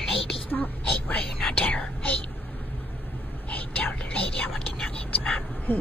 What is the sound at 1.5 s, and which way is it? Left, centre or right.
Whispering, left.